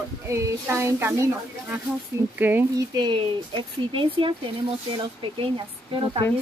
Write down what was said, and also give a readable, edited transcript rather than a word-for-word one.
Está en camino. Ajá, sí. Okay. Y de exigencia tenemos de los pequeñas, pero también.